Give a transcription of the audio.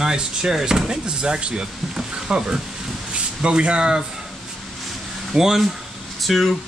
Nice chairs. I think this is actually a cover. But we have 1, 2,